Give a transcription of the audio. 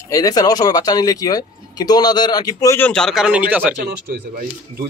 এই দেখছেন অসময় বাচ্চা নিলে কি হয়, কিন্তু ওনাদের আর কি প্রয়োজন, যার কারণে নিতে আর কি। নষ্ট হয়েছে ভাই।